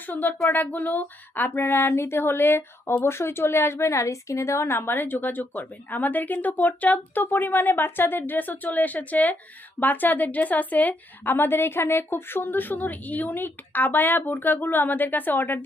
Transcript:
সুন্দর প্রোডাক্টগুলো আপনারা নিতে হলে অবশ্যই চলে আসবেন আর স্ক্রিনে দেওয়া নাম্বারে যোগাযোগ করবেন। আমাদের কিন্তু পর্যাপ্ত পরিমাণে বাচ্চাদের ড্রেসও চলে এসেছে, বাচ্চাদের ড্রেস আছে আমাদের এখানে। খুব সুন্দর সুন্দর ইউনিক আবায়া বোরকাগুলো আমাদের কাছে অর্ডার।